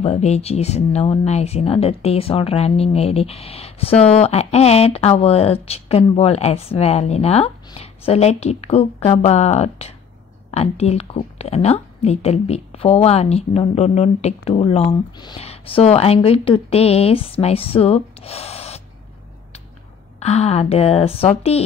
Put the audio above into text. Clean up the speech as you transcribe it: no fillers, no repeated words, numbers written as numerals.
Veggies no nice, you know, the taste all running already. So I add our chicken ball as well, you know. So let it cook about until cooked, you know, little bit for one, don't take too long. So I'm going to taste my soup. The salty.